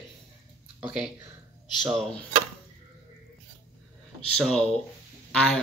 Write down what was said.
Okay, so I